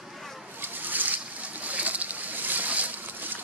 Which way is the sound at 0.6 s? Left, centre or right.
Right.